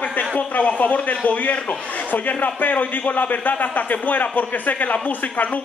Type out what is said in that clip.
Esté en contra o a favor del gobierno. Soy el rapero y digo la verdad hasta que muera, porque sé que la música nunca